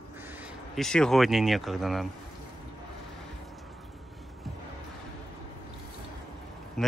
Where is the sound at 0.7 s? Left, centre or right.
Centre.